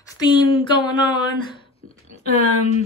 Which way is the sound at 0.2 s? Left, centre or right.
Centre.